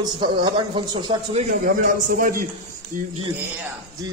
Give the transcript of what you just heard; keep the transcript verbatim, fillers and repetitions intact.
Es hat angefangen, stark zu regnen. Wir haben ja alles dabei, die, die, die, die.